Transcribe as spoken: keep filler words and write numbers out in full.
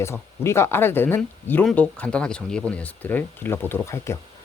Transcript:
우리가 알아야 되는 이론도 간단하게 정리해보는 연습들을 길러보도록 할게요.